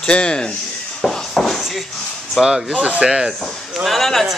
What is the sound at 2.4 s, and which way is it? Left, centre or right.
Speech, centre.